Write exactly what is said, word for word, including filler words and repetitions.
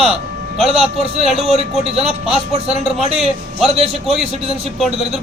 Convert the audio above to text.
ಕಳೆದ ಹತ್ತು ವರ್ಷದ ಎರಡೂವರೆ ಕೋಟಿ ಜನ ಪಾಸ್ಪೋರ್ಟ್ ಸರೆಂಡರ್ ಮಾಡಿ ಹೊರದೇಶಕ್ಕೆ ಹೋಗಿ ಸಿಟಿಸನ್ಶಿಪ್ ತಗೊಂಡಿದ್ದಾರೆ. ಇದ್ರ.